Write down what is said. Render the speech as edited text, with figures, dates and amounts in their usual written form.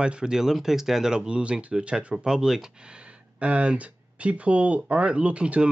For the Olympics. They ended up losing to the Czech Republic, and people aren't looking to them.